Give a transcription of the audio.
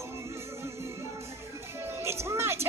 It's my turn.